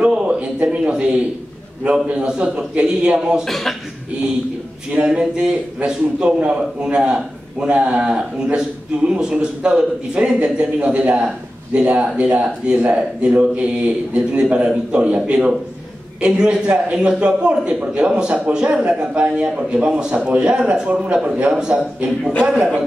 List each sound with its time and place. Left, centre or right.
0.0 s a man's voice: centre
3.4 s speech: centre
4.9 s speech: centre